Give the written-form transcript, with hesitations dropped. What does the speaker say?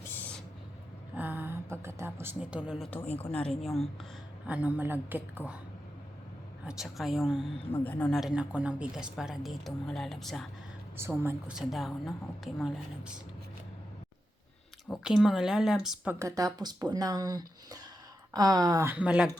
Pagkatapos nito, lulutuin ko na rin yung ano, malagkit ko. At saka yung mag-ano na rin ako ng bigas para dito, mga lalabs, sa suman ko sa dahon, no? Okay, mga lalabs. Okay, mga lalabs, pagkatapos po ng malagkit.